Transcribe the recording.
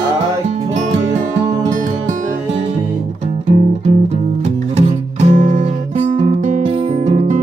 I call your name.